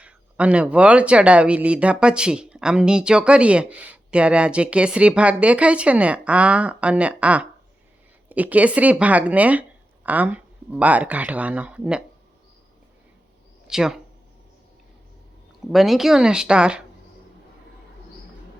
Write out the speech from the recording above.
અને વળ ચડાવી લીધા પછી આમ નીચો કરીએ ત્યારે આ જે કેસરી ભાગ દેખાય છે ને, આ અને આ, એ કેસરી ભાગને આમ બહાર કાઢવાનો. ને જો બની ગયો ને સ્ટાર.